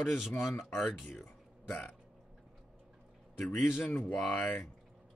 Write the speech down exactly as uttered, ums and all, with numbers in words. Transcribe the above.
Does one argue that the reason why